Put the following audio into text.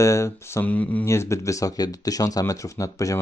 Są niezbyt wysokie, do 1000 metrów nad poziomem.